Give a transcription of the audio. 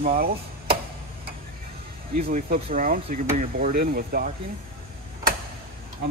Models. Easily flips around so you can bring your board in with docking. On